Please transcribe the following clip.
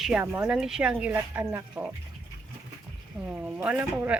Siya, mao na ni siya ang gilat-an nako. Oh, mao na.